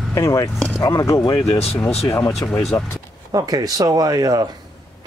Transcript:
Anyway, I'm going to go weigh this and we'll see how much it weighs up to. Okay, so I